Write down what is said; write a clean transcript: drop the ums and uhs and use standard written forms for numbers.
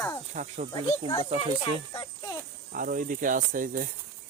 শাকসবজি কুমড়া চাষ হয়েছে, আর ওইদিকে আছে এই যে।